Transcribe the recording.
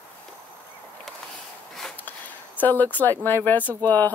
So it looks like my reservoir